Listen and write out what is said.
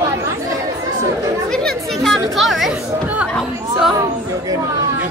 We didn't see Carnotaurus. So.